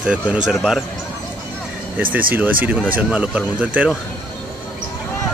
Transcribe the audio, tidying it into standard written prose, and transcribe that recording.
Ustedes pueden observar, este Siloé City Fundación Malo para el mundo entero.